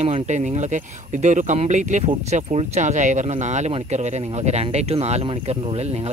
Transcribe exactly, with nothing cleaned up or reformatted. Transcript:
വേണ്ടിയിട്ട് നിങ്ങൾക്ക് ഇതൊരു completely full full charge ആയി വരുന്ന നാല് മണിക്കൂർ വരെ നിങ്ങൾക്ക് രണ്ട് ടു നാല് മണിക്കൂറിന്റെ ഉള്ളിൽ നിങ്ങൾ.